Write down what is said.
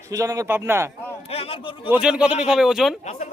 সুজানগর, পাবনা। ওজন কতটুকু হবে ওজন?